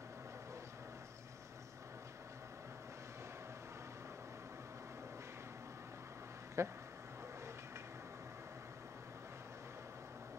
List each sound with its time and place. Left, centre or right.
6.6 s speech: right